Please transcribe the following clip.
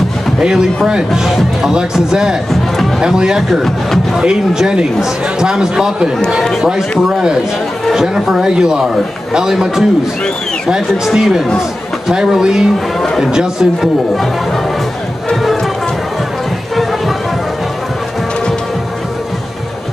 Haley French, Alexa Zach, Emily Eckert, Aiden Jennings, Thomas Buffin, Bryce Perez, Jennifer Aguilar, Ellie Matus, Patrick Stevens, Tyra Lee, and Justin Poole.